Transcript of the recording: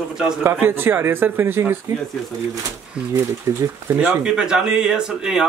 काफी अच्छी आ रही है सर फिनिशिंग इसकी। Yes yes sir, ये देखिए जी फिनिशिंग। आपकी पहचान ही है सर, यहाँ।